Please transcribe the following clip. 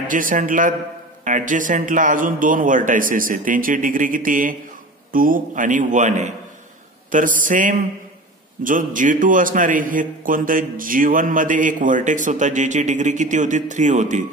ॲडजेसंटला अजून दोन व्हर्टायसेस आहे, त्यांची डिग्री किती आहे? 2 आणि 1 आहे. तर सेम जो G2 असणार आहे, हे कोणतं? G1 मध्ये एक व्हर्टेक्स होता ज्याची डिग्री किती होती? 3 होती.